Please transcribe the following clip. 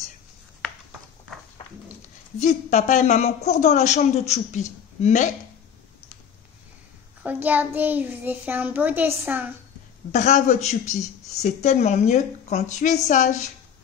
Vite, papa et maman courent dans la chambre de Choupi. Mais... Regardez, je vous ai fait un beau dessin. Bravo Choupi, c'est tellement mieux quand tu es sage.